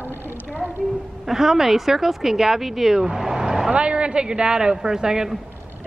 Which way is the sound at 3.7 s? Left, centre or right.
Right.